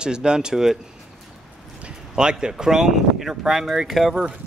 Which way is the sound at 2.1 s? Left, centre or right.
Centre.